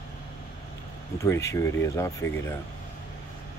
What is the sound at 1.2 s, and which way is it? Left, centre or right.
Speech, centre.